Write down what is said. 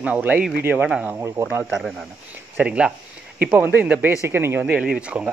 நான் ஒரு லைவ் வீடியோவாக நான் உங்களுக்கு ஒரு நாள் தர்றேன் நான், சரிங்களா? இப்போ வந்து இந்த பேசிக்கை நீங்கள் வந்து எழுதி வச்சுக்கோங்க.